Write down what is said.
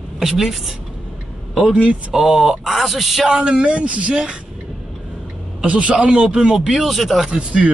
Alsjeblieft. Ook niet. Oh, asociale mensen zeg. Alsof ze allemaal op hun mobiel zitten achter het stuur.